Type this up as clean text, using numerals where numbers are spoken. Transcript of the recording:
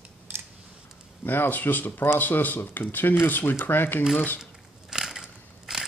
Now it's just a process of continuously cranking this.